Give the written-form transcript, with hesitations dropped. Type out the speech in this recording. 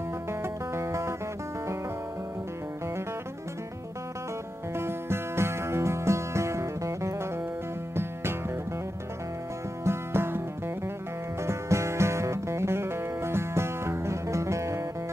(no speech)